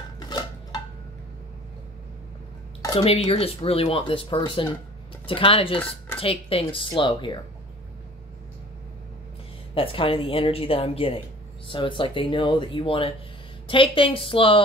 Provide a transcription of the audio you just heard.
So maybe you're just really wanting this person to kind of just take things slow here. That's kind of the energy that I'm getting. So it's like they know that you want to take things slow.